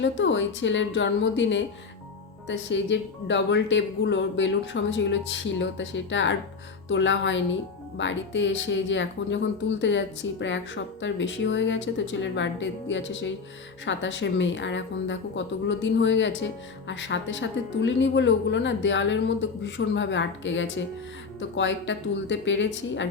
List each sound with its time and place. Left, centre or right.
0.0 s speech: left